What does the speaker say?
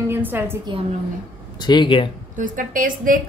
Indian style से किया हम लोग ने। ठीक है। तो इसका टेस्ट देख।